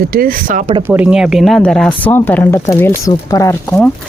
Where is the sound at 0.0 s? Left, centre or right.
Right.